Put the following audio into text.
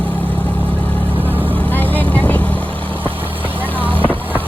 ไปเล่นกันนี่ พี่กับน้อง